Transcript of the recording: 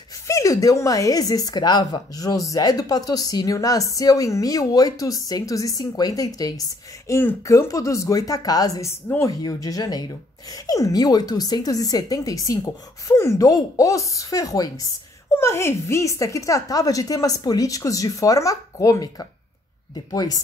Filho de uma ex-escrava, José do Patrocínio nasceu em 1853, em Campo dos Goitacazes, no Rio de Janeiro. Em 1875, fundou Os Ferrões, uma revista que tratava de temas políticos de forma cômica. Depois,